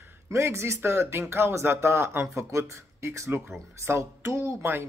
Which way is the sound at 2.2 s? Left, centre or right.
Right.